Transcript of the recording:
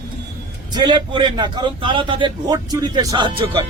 জেলে পড়েন না, কারণ তারা তাদের ভোট চুরিতে সাহায্য করে।